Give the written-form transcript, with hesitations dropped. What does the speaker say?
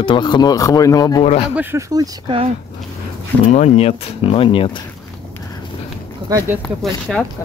Этого хвойного бора. Хотя бы шашлычка. Но нет, но нет. Какая детская площадка.